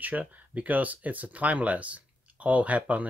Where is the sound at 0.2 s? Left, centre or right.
Right.